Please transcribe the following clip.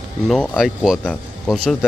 No hay cuota. Consulta.